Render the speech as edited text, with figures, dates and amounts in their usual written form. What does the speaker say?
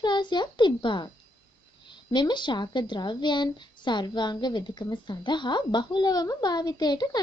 විශ්වාසයක් තිබ්බා. මෙම ශාක ද්‍රව්‍යයන් සර්වාංග වෙදකම සඳහා බහුලවම භාවිතයට.